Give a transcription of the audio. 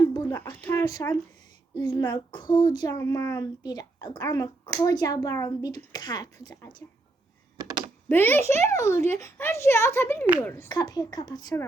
Bunu atarsan üzüme kocaman bir ama kocaman bir karpuz alacağım. Böyle şey mi olur ya? Her şeyi atabilmiyoruz. Kapıyı kapatsana.